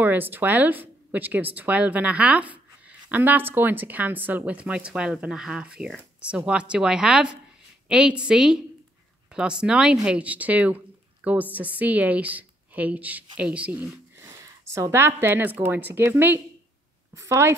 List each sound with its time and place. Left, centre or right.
0.0 s a woman's voice: right
14.1 s speech: right
17.1 s a woman's voice: right